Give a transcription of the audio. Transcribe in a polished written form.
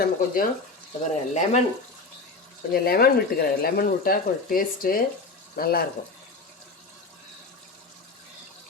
நம்ம கொஞ்சம் பாருங்கள், லெமன், கொஞ்சம் லெமன் விட்டுக்கிறேன். லெமன் விட்டால் கொஞ்சம் டேஸ்ட்டு நல்லாயிருக்கும்.